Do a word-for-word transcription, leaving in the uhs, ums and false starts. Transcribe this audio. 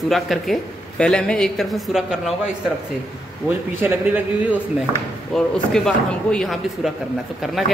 सुराख करके पहले हमें एक तरफ से सुराख करना होगा, इस तरफ से, वो जो पीछे लकड़ी लगी हुई है उसमें, और उसके बाद हमको यहाँ भी सुराख करना है। तो करना क्या।